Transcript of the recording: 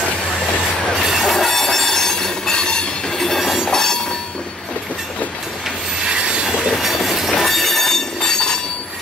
(no speech)